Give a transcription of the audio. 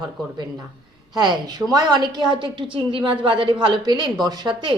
করবেন না। হ্যাঁ, এই সময় অনেকে হয়তো একটু চিংড়ি মাছ বাজারে ভালো পেলেন বর্ষাতে।